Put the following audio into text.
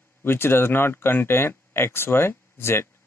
which does not contain X, Y, Z.